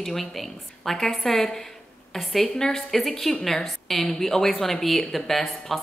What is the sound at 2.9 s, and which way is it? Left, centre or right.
A woman's voice, centre.